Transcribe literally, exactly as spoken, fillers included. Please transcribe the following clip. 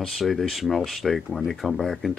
Say they smell steak when they come back into